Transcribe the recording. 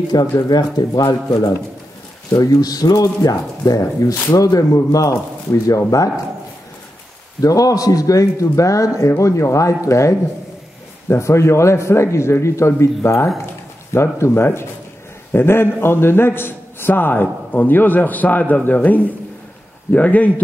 Of the vertebral column. So you slow, yeah, there, you slow the movement with your back. The horse is going to bend around your right leg. Therefore, your left leg is a little bit back, not too much. And then on the next side, on the other side of the ring, you are going to